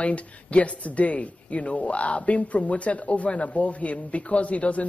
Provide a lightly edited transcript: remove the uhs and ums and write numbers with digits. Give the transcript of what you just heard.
Yesterday, you know, are being promoted over and above him because he doesn't